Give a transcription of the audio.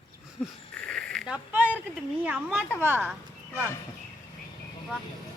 டப்பா இருக்கட்டும், நீ அம்மாட்ட வா வா வா.